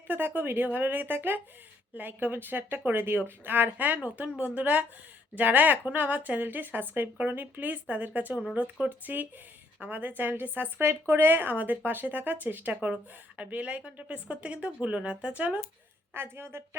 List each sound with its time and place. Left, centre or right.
0.1 s speech: right
16.1 s speech: right